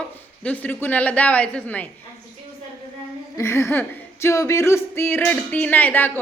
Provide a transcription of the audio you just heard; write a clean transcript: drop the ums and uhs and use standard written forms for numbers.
दुसरी कुणाला दावायचंच नाही. चोबी रुसती रडती नाही दाखव.